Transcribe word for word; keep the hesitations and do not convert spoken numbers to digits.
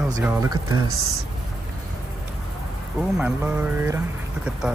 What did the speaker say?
Y'all, look at this. Oh my lord. Look at that.